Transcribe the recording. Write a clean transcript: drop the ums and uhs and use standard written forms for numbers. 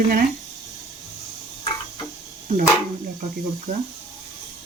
ഇങ്ങനെ ഉണ്ടോ, ലോക്കാക്കി കൊടുക്കുക.